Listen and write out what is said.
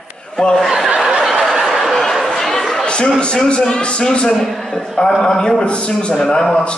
Well, Susan, I'm here with Susan, and I'm on.